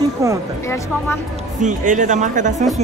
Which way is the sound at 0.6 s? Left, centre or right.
Centre.